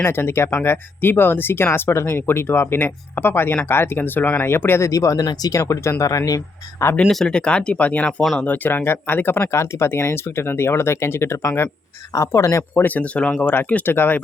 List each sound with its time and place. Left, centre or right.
0.0 s speech: left
4.8 s speech: left
7.1 s speech: centre; by 12.6 s left
12.7 s speech: left